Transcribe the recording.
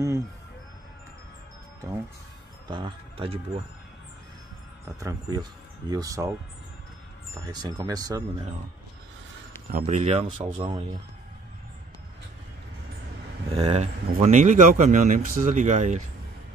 Então tá de boa. Tá tranquilo. E o sol tá recém começando, né? Tá brilhando o solzão aí. É, não vou nem ligar o caminhão, nem precisa ligar ele.